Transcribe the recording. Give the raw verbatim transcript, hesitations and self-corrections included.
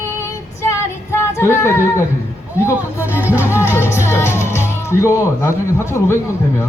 짜릿하잖아. 여기까지, 여기까지. 이거 끝까지 들을 수 있어요. 끝까지. 이거 나중에 사천오백 명 되면.